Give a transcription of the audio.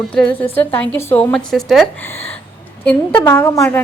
గుర్తులేదు sister. Thank you so much sister. ఎంత బాగా మాట్లాడి.